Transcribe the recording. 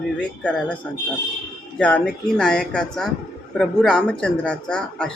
विवेक करायला सांगतात. जानकी नायकाचा, प्रभू रामचंद्राचा.